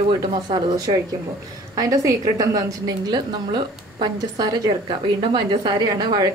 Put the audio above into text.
പോയിട്ട് മസാല ദോശ കഴിക്കുമ്പോൾ അതിന്റെ സീക്രട്ട് എന്താണെന്ന് വെച്ചിട്ടുണ്ടെങ്കിൽ നമ്മൾ പഞ്ചസാര ചേർക്കുക. വീണ്ടും പഞ്ചസാരയാണ്.